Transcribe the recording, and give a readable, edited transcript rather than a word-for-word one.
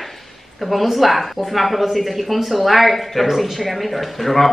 Então vamos lá. Vou filmar pra vocês aqui com o celular, pra vocês enxergar melhor.